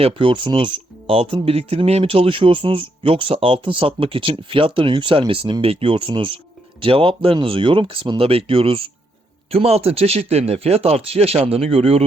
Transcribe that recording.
Yapıyorsunuz? Altın biriktirmeye mi çalışıyorsunuz yoksa altın satmak için fiyatların yükselmesini mi bekliyorsunuz? Cevaplarınızı yorum kısmında bekliyoruz. Tüm altın çeşitlerinde fiyat artışı yaşandığını görüyoruz.